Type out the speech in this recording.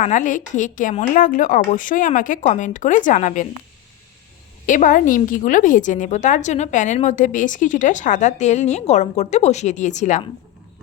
বানালে খেয়ে কেমন লাগলো অবশ্যই আমাকে কমেন্ট করে জানাবেন। এবার নিমকিগুলো ভেজে নেব। তার জন্য প্যানের মধ্যে বেশ কিছুটা সাদা তেল নিয়ে গরম করতে বসিয়ে দিয়েছিলাম।